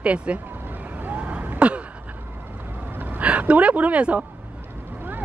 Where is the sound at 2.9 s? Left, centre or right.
Right.